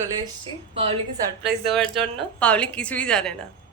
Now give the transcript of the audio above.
চলে এসেছি পাওলিকে সারপ্রাইজ দেওয়ার জন্য। পাওলি কিছুই জানে না।